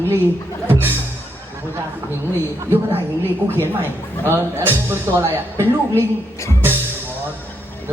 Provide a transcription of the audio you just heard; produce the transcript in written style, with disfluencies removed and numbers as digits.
ลี ยุพราชหิงลี ยุพราชหิงลีกูเขียนใหม่ เออแล้วเป็นตัวอะไรอ่ะ เป็นลูกลิง อ๋อ